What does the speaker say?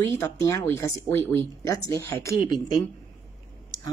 到顶位，抑是下位，了一个下去面顶。